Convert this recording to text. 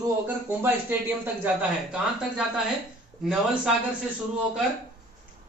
होकर कुंभा स्टेडियम तक जाता है। कहां तक जाता है? नवल सागर से शुरू होकर।